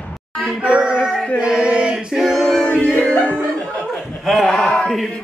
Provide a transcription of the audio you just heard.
Happy birthday to you. Happy.